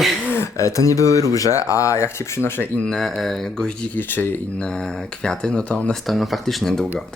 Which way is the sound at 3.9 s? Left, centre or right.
Left.